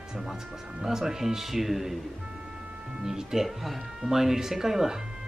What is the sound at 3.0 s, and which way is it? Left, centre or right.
Speech, centre.